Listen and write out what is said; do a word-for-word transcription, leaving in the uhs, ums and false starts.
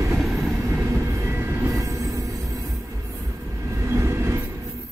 (no speech)